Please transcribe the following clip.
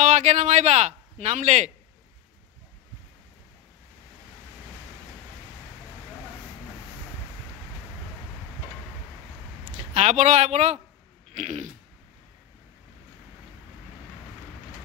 আগে নামাইবা নামলে। আয় পড়ো, আয় পড়ো।